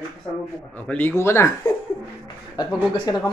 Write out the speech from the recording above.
Pasalubong ka. Oh, maligo ka na. At maghugas ka ng kamay.